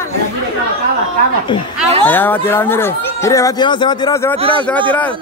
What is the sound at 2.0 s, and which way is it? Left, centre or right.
A man's voice, centre.